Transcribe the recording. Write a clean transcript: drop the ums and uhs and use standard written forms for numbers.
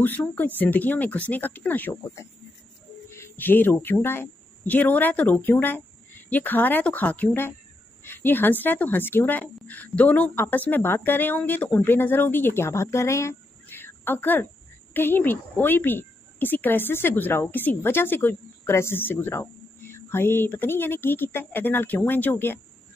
दूसरों की ज़िंदगियों में घुसने का कितना शौक होता है। ये रो क्यों रहा है, ये रो रहा है तो रो क्यों रहा है, ये खा रहा है तो खा क्यों रहा है, ये हंस रहा है तो हंस क्यों रहा है। दो लोग आपस में बात कर रहे होंगे तो उन पे नज़र होगी ये क्या बात कर रहे हैं। अगर कहीं भी कोई भी किसी क्राइसिस से गुजरा हो, किसी वजह से कोई क्राइसिस से गुजरा हो, हाय पता नहीं यानी की किया है, एदे नाल क्यों इंज हो गया।